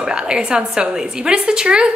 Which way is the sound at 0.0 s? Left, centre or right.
Right.